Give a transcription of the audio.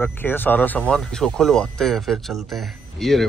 रखे हैं सारा सामान, इसको खुलवाते हैं फिर चलते हैं। ये रे।